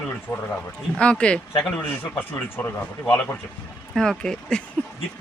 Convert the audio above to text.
Video చూడరు కాబట్టి, second video చూసి ఫస్ట్ వీడియో చూడరు కాబట్టి వాళ్ళకు కూడా చెప్తున్నాను. ఇది.